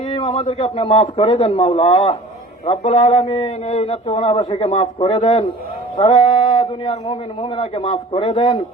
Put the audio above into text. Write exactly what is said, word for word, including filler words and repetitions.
আমাদেরকে আপনি মাফ করে দেন মাওলা। রব্বুল আলামিন, এই নেত্রকোনাবাসীকে মাফ করে দেন, সারা দুনিয়ার মুমিন মুমিনাকে মাফ করে দেন।